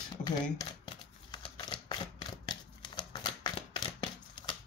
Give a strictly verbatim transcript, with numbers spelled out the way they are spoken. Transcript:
Okay.